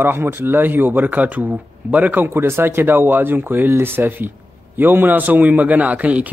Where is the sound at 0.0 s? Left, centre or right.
Right.